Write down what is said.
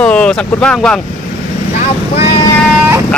Sangkut, Bang, Bang. Capek.